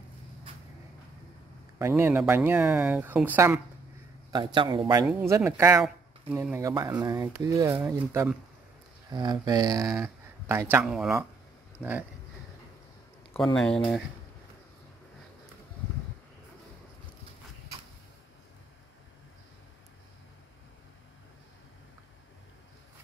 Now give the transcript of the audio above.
Bánh này là bánh không xăm, tải trọng của bánh cũng rất là cao, nên là các bạn cứ yên tâm về tải trọng của nó. Đấy. Con này là.